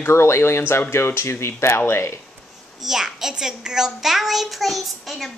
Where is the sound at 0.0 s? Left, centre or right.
Left.